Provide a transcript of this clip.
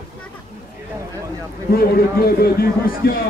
Pour le club du Bouscat.